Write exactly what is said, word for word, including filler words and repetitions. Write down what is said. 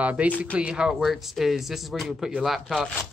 Uh, basically how it works is this is where you would put your laptop.